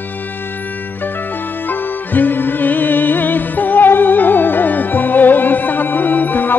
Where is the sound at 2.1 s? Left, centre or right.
Left.